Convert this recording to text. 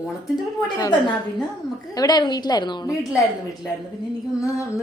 ഓണത്തിന്റെ പരിപാടിയൊക്കെ തന്നെ. പിന്നെ നമുക്ക് എവിടെയായിരുന്നു? വീട്ടിലായിരുന്നോ? വീട്ടിലായിരുന്നു. പിന്നെ എനിക്കൊന്ന്.